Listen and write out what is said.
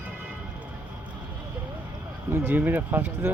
জিমের ফার্স্ট।